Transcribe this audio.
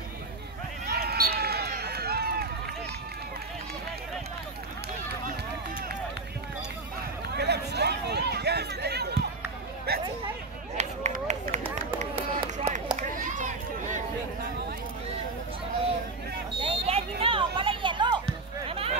ใจเย็นพี่น้องมาละเอียดลูกมา